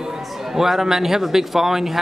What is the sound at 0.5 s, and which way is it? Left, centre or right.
Speech, centre.